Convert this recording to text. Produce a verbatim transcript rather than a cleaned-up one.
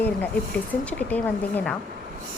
இருங்க. இப்படி செஞ்சுக்கிட்டே வந்தீங்கன்னா.